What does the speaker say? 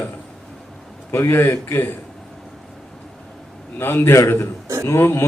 ಪರ್ಯಾಯಕ್ಕೆ ನಾಂದಿ ಹಾಡಿದರು.